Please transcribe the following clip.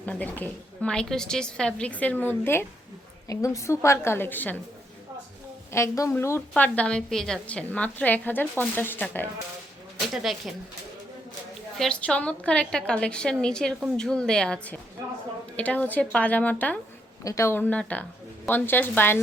আপনাদেরকে micro stitch ফ্যাব্রিক্সের মধ্যে একদম সুপার কালেকশন, একদম লুটপাট দামে পেয়ে যাচ্ছেন মাত্র 1050 টাকায়। এটা দেখেন ফের চমৎকার একটা কালেকশন, নিচে এরকম ঝুল দেয়া আছে। এটা হচ্ছে পাজামাটা, এটা ওড়নাটা। 50 52।